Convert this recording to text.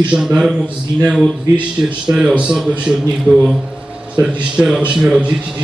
Żandarmów zginęło 204 osoby, wśród nich było 48 dzieci.